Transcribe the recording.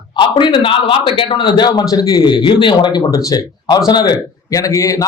அப்படின்னு 4 வார்த்தை கேட்டோன்னு அந்த தேவ மனுஷனுக்கு இருதயம் உடைக்கப்பட்டுருச்சு. அவர் சொன்னாரு, எனக்கு